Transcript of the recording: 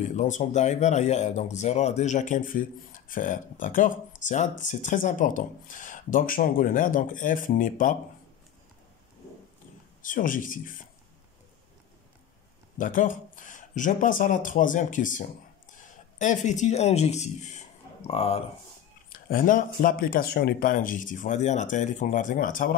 L'ensemble d'arrivée راه هي R, donc 0 راه déjà كاين في R, d'accord? C'est très important. Donc شنو نقول هنا؟ Donc f n'est pas surjectif. D'accord? Je passe à la troisième question. F est-il injectif? Voilà. هنا l'application n'est pas injective. وهذه نعطيها لكم نعتبرها.